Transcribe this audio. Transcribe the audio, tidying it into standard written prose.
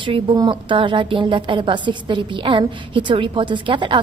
Sri Bung Moktar Radin left at about 6:30 p.m., he told reporters gathered